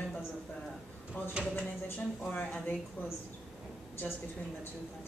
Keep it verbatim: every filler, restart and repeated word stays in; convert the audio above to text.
Members of the World Trade Organization, or are they closed just between the two countries?